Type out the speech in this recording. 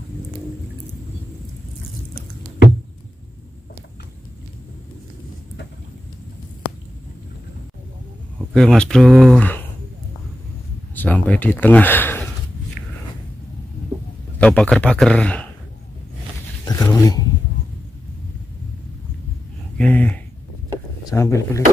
Oke Mas Bro, sampai di tengah atau pagar-pagar Tegalwangi. Oke, sambil beli.